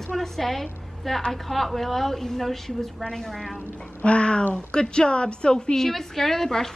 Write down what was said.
Just want to say that I caught Willow even though she was running around. Wow, good job, Sophie. She was scared of the brush.